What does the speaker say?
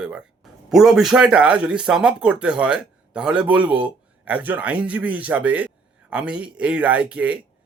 এবার পুরো বিষয়টা যদি সাম আপ করতে হয় তাহলে বলবো, একজন আইনজীবী হিসাবে আমি এই রায়কে